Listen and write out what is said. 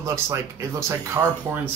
It looks like car porn.